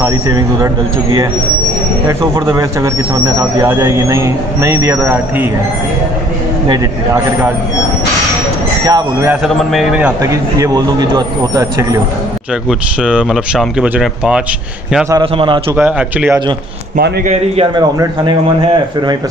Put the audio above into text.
सारी सेविंग्स उधर डल चुकी है। Let's hope for the best, अगर किस्मत ने साथ दिया आ जाएगी, नहीं दिया तो यार ठीक है, let it be. आखिरकार क्या बोलूँ, ऐसे तो मन में ये भी नहीं आता कि ये बोल दूँ कि जो होता है अच्छे के लिए होता है। चाहे कुछ मतलब शाम के बज रहे हैं 5, यहाँ सारा सामान आ चुका है। एक्चुअली आज मानवी कह रही कि यार मेरा ऑमलेट खाने का मन है, फिर वहीं पे।